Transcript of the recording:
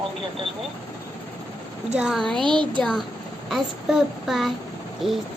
Okay, tell me. Johnny John, S Papa.